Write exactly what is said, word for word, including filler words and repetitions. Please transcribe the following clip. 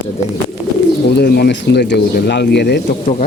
দেখেন কবুতর অনেক সুন্দর একটা কবুতর, লাল গিয়ারে টকটকা।